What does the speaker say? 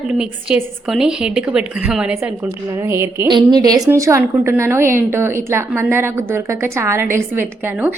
Mix చేసేసుకొని హెడ్కి పెట్టుకుందాం అనేసి అనుకుంటున్నాను హెయిర్కి. ఎన్ని డేస్ నుంచో అనుకుంటున్నానో ఏంటో, ఇట్లా మందారాకు దొరకక చాలా డేస్ వెతికాను.